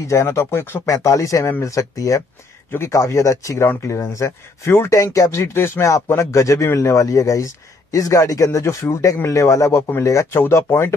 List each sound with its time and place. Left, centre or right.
0.1 s speech: left
0.8 s a man's voice: left
4.6 s speech: left
4.9 s a man's voice: left
8.6 s speech: left
9.2 s a man's voice: left